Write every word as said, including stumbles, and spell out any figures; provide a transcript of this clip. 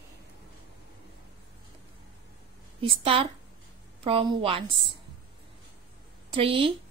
We start from ones. Three.